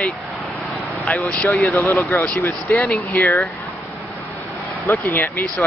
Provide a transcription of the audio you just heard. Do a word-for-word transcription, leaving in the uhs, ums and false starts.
I will show you the little girl. She was standing here looking at me, so